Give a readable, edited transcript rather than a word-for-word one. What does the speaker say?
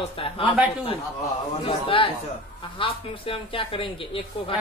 होता है? 1/2 होता है। हाफ में से हम क्या करेंगे, एक को।